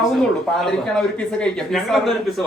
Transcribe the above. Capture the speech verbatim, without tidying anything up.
ആവുന്നുള്ളൂ. പാതിരിക്കാണ് അവർ pizza കഴിക്കുക. ഞങ്ങൾ എന്തായാലും പിസ്സ.